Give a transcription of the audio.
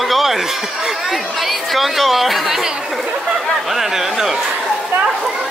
Kawan. Kawan-kawan. Mana ada tu?